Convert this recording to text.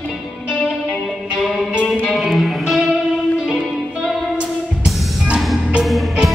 (no speech)